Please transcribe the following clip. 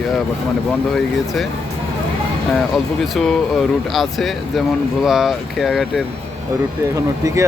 বর্তমানে বন্ধ হয়ে গিয়েছে। অল্প কিছু রুট আছে, যেমন ভোলা খেয়াঘাটের রুটটি এখনও টিকে।